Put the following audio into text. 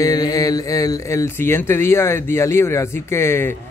El siguiente día es día libre, así que.